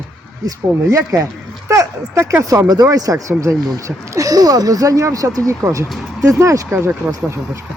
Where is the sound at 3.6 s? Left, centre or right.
Right.